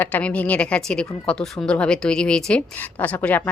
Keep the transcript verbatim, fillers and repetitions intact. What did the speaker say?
একটা আমি ভেঙে দেখাচ্ছি, দেখুন কত সুন্দরভাবে তৈরি হয়েছে। তো আশা করি আপনার।